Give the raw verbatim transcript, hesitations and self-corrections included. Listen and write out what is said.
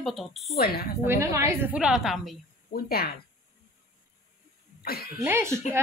بطاطس. وأنا ونانو عايزه فول على طعميه. وانت يا علي. ماشي.